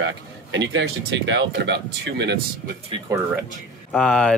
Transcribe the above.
And you can actually take it out in about 2 minutes with a 3/4 wrench.